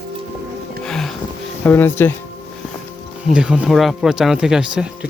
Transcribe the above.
Have a nice day. দেখুন, ওরা পুরো চায়না থেকে আসছে।